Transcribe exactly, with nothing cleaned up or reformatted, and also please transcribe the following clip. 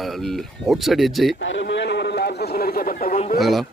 Out side edge பார்க்கலாம்.